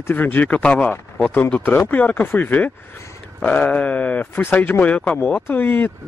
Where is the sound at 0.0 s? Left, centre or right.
Left.